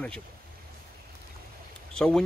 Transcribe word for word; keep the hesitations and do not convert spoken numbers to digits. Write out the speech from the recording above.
So when